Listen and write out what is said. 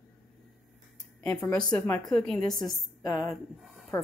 And for most of my cooking, this is perfect.